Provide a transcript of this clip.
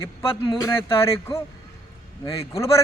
23ನೇ ತಾರೀಕು ಗುಲ್ಬರ್ಗ.